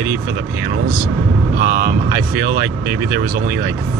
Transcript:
For the panels. I feel like maybe there was only like